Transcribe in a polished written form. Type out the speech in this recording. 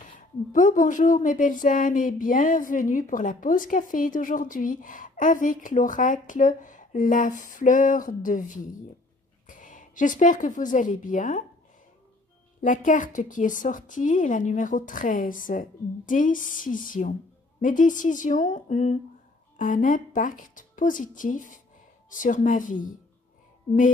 Bonjour mes belles âmes et bienvenue pour la pause café d'aujourd'hui avec l'oracle La fleur de vie. J'espère que vous allez bien. La carte qui est sortie est la numéro 13, décision. Mes décisions ont un impact positif sur ma vie. Mes